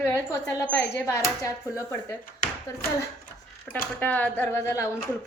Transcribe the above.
वेळेत पोचायला पाहिजे, 12च्या आत फुलं पडतात. तर चला पटापटा दरवाजा लावून कुलूप.